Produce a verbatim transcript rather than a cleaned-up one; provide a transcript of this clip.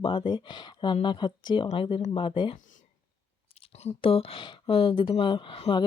বাদে রান্না খাচ্ছি, অনেক দিন বাদে। তো দিদিমা আগে।